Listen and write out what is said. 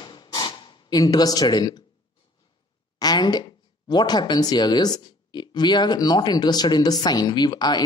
interested in. And what happens here is we are not interested in the sign. We are